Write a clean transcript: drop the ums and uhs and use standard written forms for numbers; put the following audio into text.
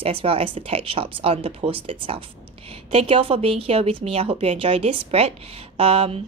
as well as the TagShops on the post itself. Thank you all for being here with me. I hope you enjoyed this spread.